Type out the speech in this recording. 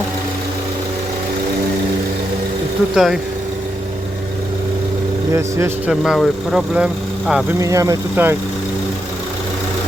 I tutaj jest jeszcze mały problem. A, wymieniamy tutaj.